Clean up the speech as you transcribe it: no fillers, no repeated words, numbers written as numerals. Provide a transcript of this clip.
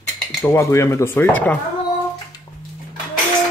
To ładujemy do słoiczka.